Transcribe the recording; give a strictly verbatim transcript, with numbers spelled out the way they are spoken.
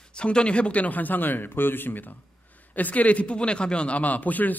성전이 회복되는 환상을 보여주십니다. 에스겔의 뒷부분에 가면 아마 보실